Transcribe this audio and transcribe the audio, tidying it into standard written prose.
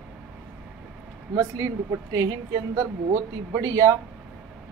Muslin दुपट्टे हैं इनके अंदर, बहुत ही बढ़िया।